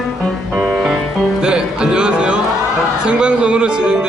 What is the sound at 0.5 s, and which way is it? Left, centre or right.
Music, centre.